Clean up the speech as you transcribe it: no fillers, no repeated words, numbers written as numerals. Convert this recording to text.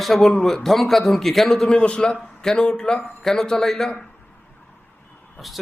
বলবে ধমকা ধমকি, কেন তুমি বসলা, কেন উঠলা, কেন চালাইলা?